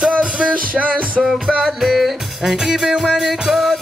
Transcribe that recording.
Stars will shine so brightly, and even when it goes.